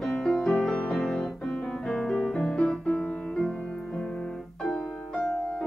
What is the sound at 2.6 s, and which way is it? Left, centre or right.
Music, left.